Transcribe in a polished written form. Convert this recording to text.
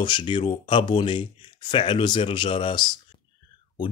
ديروا abonner، فعلوا زر الجرس.